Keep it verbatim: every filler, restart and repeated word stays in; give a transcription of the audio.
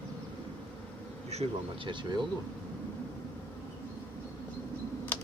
Düşürme ama çerçeveyi, oldu mu?